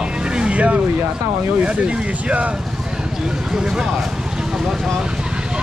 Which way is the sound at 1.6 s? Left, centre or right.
Right.